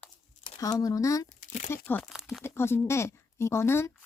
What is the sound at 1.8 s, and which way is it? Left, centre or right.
Speech, left.